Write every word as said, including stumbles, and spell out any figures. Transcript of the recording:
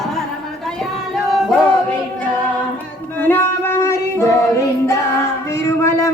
Govinda. Padmanabha Hari Govinda. Tirumala.